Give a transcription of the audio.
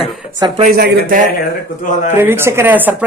Surprise ಆಗಿರುತ್ತೆ. ಹೇಳಿದ್ರೆ ಕುತೂಹಲ. ಪ್ರಿಯ ವೀಕ್ಷಕರೇ, ಸರ್ಪ್ರೈಸ್.